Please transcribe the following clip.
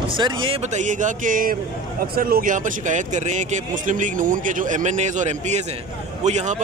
Sir ये बताइएगा कि अक्सर लोग यहाँ पर शिकायत कर रहे हैं कि मुस्लिम लीग नून के जो MNAs और MPAs हैं वो यहाँ पर।